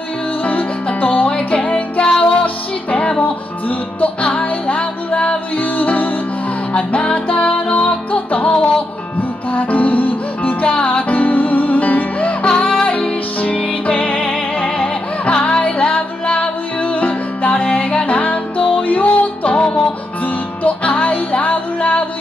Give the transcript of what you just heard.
You。たとえ喧嘩をしてもずっと I love love you。あなたのことを深く深く愛して I love love you。誰が何と言おうともずっと I love love。